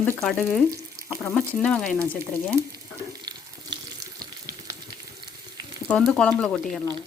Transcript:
வந்து கடுகு, அப்புறமா சின்ன வெங்காயம் நான் சேர்த்துருக்கேன். இப்போ வந்து குழம்புல கொட்டிக்கிறலாம்.